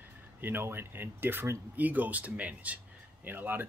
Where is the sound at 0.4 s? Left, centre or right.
Right.